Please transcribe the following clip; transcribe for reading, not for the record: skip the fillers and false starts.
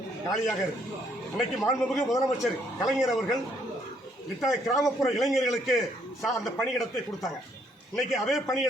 காலியாக இருக்கு. அன்னைக்கு மாண்புமிகு முதலமைச்சர் கலைஞர் அவர்கள் கிராமப்புற இளைஞர்களுக்கு அந்த பணியிடத்தை கொடுத்தாங்க. இன்னைக்கு அதே பணி.